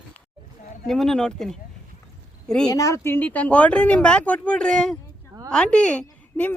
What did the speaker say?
ನಿಮ್ಮನ್ನು ನೋಡ್ತೀನಿ ರೀ. ಏನಾದ್ರು ತಿಂಡಿ ತಂದು ಕೊಡ್ರಿ, ನಿಮ್ಮ ಬ್ಯಾಗ್ ಕೊಟ್ಬಿಡ್ರಿ ಆಂಟಿ. ನಿಮ್ಮ.